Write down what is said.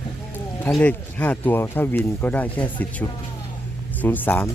ถ้าเลข 5 ตัวถ้าวินก็ได้แค่ 10 ชุด 03